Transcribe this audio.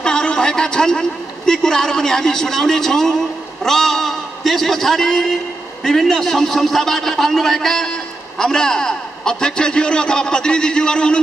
घटनाहरू भएका छन्, ती कुराहरू पनि हामी सुनाउनेछौँ। र त्यस पछाडि विभिन्न सङ्घ संस्थाबाट पाल्नुभएका हाम्रा अध्यक्षज्यूहरू अथवा प्रतिनिधिज्यूहरू हुनुहुन्छ।